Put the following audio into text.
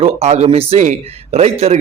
ಆಗಮಿಸಿ ರೈತರಿಗೆ.